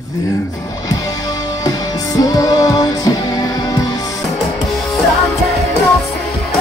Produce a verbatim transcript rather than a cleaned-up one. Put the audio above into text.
Slow dance. Someday you'll see.